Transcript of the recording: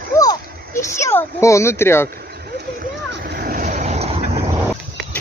О, і ще один. О, нутряк.